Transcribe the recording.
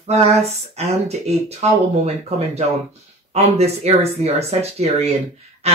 Fast and a tower moment coming down on this Aries, Leo, or Sagittarian.